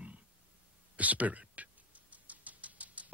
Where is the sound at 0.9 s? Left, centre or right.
Right.